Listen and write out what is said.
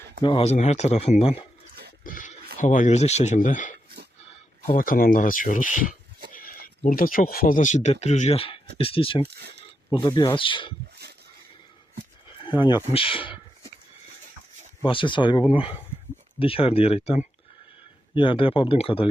Ve ağacın her tarafından hava girecek şekilde hava kanalları açıyoruz. Burada çok fazla şiddetli rüzgar estiği için burada bir ağaç yan yatmış. Bahçe sahibi bunu diker diyerekten yerde yapabildiğim kadar.